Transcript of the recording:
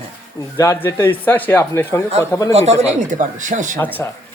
যার যেটা ইচ্ছা সে আপনার সঙ্গে কথা বলে নিতে পারবে। কথা বলেই নিতে পারবে, সমস্যা নাই। আচ্ছা।